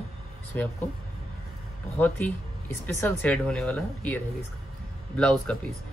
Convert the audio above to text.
इसमें आपको बहुत ही स्पेशल शेड होने वाला है। ये रहेगा इसका ब्लाउज का पीस।